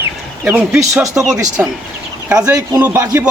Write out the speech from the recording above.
এবং বিশ্বস্ত প্রতিষ্ঠান, কাজেই কোনো বাকি।